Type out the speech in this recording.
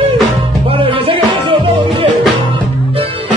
Para que se eso todo, dice.